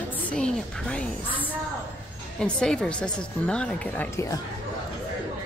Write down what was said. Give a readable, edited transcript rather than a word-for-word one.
Seeing a price. In Savers, this is not a good idea.